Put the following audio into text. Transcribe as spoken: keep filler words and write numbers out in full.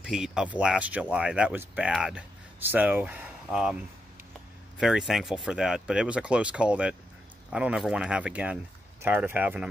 Repeat of last July. That was bad. So, um, very thankful for that. But it was a close call that I don't ever want to have again. Tired of having them.